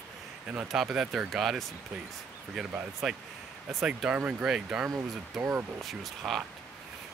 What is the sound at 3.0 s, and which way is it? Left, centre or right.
Speech, centre.